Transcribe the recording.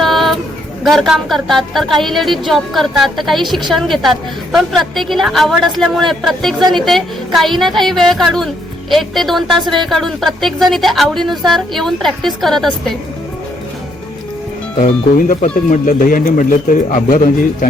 घरकाम करतात, तर काही लेडीज जॉब करतात, तर काही शिक्षण घेतात. पण प्रत्येकीला आवड असल्यामुळे प्रत्येकजण इथे काही ना काही वेळ काढून, 1 ते 2 तास वेळ काढून प्रत्येकजण इथे आवडीनुसार येऊन प्रॅक्टिस करत असते. गोविंदा पथक म्हटलं, दहीहंडी म्हटलं तर अपघात होण्याची.